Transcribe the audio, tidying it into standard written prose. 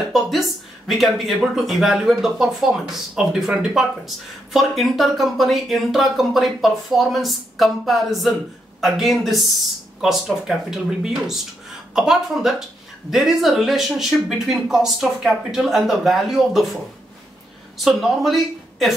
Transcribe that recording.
Help of this, we can be able to evaluate the performance of different departments. For intercompany, intracompany performance comparison, again this cost of capital will be used. Apart from that, there is a relationship between cost of capital and the value of the firm. So normally a